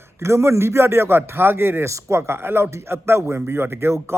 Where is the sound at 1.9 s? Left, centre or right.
Right.